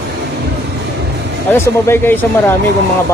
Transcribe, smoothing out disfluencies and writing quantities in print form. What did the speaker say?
Ano, sumabay kayo sa marami kung mga